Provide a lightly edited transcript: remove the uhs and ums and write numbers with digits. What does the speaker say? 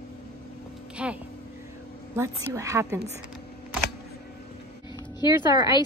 Okay, let's see what happens. Here's our ice.